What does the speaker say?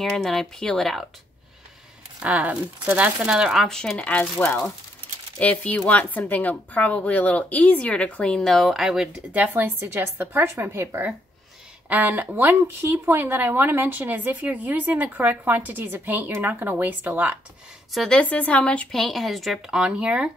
Here, and then I peel it out. So that's another option as well. If you want something probably a little easier to clean though, I would definitely suggest the parchment paper. And one key point that I want to mention is if you're using the correct quantities of paint, you're not going to waste a lot. So this is how much paint has dripped on here.